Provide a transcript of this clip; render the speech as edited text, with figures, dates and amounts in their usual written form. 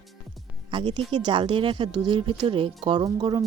আগে থেকে জাল দিয়ে রাখা দুধের ভেতরে গরম গরম।